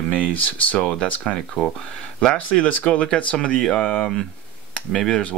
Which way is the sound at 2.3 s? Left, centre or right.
Left.